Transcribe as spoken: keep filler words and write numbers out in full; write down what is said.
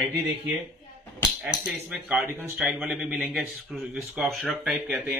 देखिए, ऐसे इसमें कार्डिगन स्टाइल वाले भी मिलेंगे जिसको, जिसको आप श्रग टाइप कहते हैं।